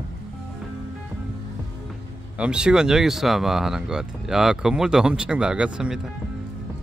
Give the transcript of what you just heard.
음식은 여기서 아마 하는 것 같아요. 야, 건물도 엄청 낡았습니다.